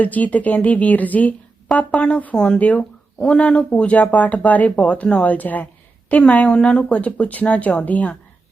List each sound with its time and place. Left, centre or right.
0.0 s speech: centre